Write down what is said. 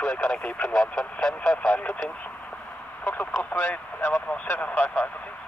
Connect apron 12755, tot ziens. Foxtrot cross 28 en 11755, tot ziens.